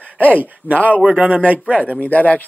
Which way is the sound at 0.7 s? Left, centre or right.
Right.